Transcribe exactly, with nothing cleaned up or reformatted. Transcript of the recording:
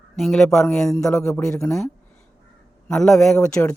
நீங்களே பாருங்கள் எந்த அளவுக்கு எப்படி இருக்குன்னு. நல்லா வேக வச்சு எடுத்து.